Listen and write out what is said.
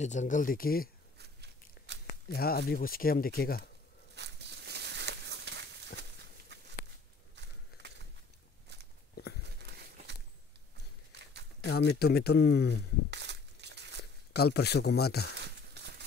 ये जंगल देखिए, यहाँ अभी घुस के हम देखेगा। यहाँ मिथुन कल परसों घुमा था।